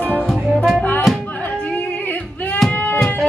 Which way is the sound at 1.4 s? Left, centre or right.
Left.